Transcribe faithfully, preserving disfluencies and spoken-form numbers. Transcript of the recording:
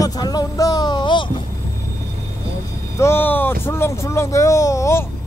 잘 나온다. 자, 출렁출렁 돼요.